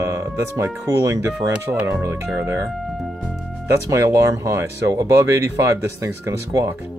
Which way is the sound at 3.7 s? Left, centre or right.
Right.